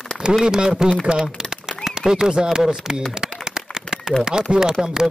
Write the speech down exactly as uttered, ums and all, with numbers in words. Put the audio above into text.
Filip Martinka, Peťo Záborský, Attila tam.